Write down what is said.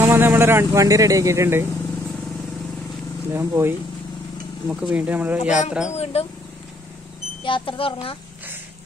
നമ്മുടെ വണ്ടി റെഡിയാക്കിയിട്ടുണ്ട്. അദ്ദേഹം പോയി. നമുക്ക് വീണ്ടും നമ്മുടെ യാത്ര തുടങ്ങാം.